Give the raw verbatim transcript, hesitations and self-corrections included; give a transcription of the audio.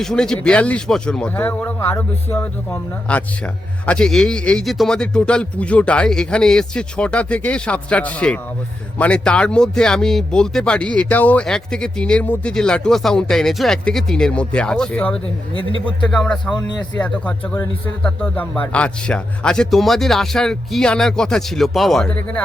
শুনেছি বিয়াল্লিশ বছর মতো। হ্যাঁ, ওরকম আরো বেশি হবে তো কম না। আচ্ছা আচ্ছা, এই এই যে তোমাদের টোটাল পুজোটায় এখানে এসছে ছটা থেকে সাতটার সেট, হ্যাঁ, হ্যাঁ, অবশ্যই। মানে তার মধ্যে আমি বলতে পারি এটাও এক থেকে তিনের মধ্যে যে লাটুয়া সাউন্ডটা এনেছো এক থেকে তিনের মধ্যে আছে। অবশ্যই হবে তো, মেদিনীপুর থেকে আমরা সাউন্ড নিয়ে এসেছি এত খরচা করে, নিশ্চয়ই তার তো দাম বাড়বে। আচ্ছা আচ্ছা, তোমাদের আসার কি আনার কথা ছিল? পাওয়ার? আমাদের এখানে।